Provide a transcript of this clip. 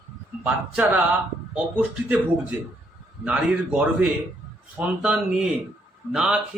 বাচ্চারা অপুষ্টিতে ভুগছে। নারীর গর্ভে সন্তান নিয়ে না খেয়ে।